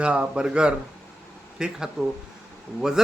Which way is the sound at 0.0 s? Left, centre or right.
Centre.